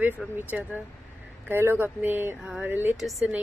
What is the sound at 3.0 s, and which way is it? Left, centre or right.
Speech, centre.